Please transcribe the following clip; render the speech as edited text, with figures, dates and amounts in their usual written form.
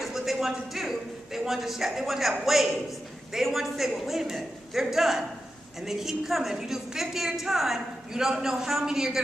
What they want to do, they want to have waves. They want to say, well, wait a minute, they're done. And they keep coming. If you do 50 at a time, you don't know how many are going.